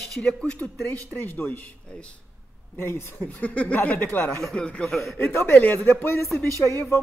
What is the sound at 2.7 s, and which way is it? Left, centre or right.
Speech, left.